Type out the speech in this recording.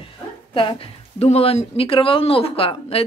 Так, думала, микроволновка.